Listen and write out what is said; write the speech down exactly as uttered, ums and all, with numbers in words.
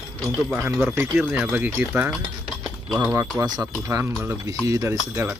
Untuk bahan berpikirnya bagi kita bahwa kuasa Tuhan melebihi dari segala.